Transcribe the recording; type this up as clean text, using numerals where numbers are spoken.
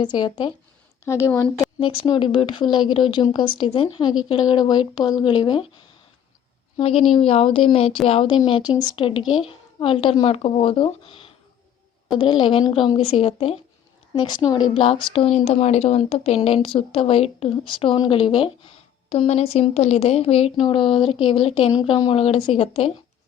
ಸಿಗುತ್ತೆ. ಹಾಗೆ one next ನೋಡಿ, ಬ್ಯೂಟಿಫುಲ್ ಆಗಿರೋ ಜುಮ್ಕಾಸ್ ಡಿಸೈನ್. ಹಾಗೆ ಕೆಳಗಡೆ ವೈಟ್ ಪರ್ಲ್ಗಳಿವೆ. ಹಾಗೆ ನೀವು ಯಾವುದೇ ಮ್ಯಾಚಿಂಗ್ ಸ್ಟಡ್ಗೆ ಆಲ್ಟರ್ ಮಾಡ್ಕೋಬೋದು. ಆದರೆ 11 ಗ್ರಾಮ್ಗೆ ಸಿಗುತ್ತೆ. ನೆಕ್ಸ್ಟ್ ನೋಡಿ, ಬ್ಲಾಕ್ ಸ್ಟೋನಿಂದ ಮಾಡಿರುವಂಥ ಪೆಂಡೆಂಟ್, ಸುತ್ತ ವೈಟ್ ಸ್ಟೋನ್ಗಳಿವೆ. ತುಂಬಾ ಸಿಂಪಲ್ ಇದೆ. ವೆಯ್ಟ್ ನೋಡೋದಾದರೆ ಕೇವಲ 10 ಗ್ರಾಮ್ ಒಳಗಡೆ ಸಿಗುತ್ತೆ.